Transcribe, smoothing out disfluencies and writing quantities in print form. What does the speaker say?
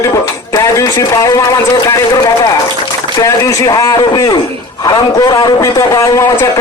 त्या दिवशी बाळूमामाचा कार्यक्रम होता. त्या दिवशी हा आरोपी, हरामखोर आरोपी त्या बाळूमामाच्या.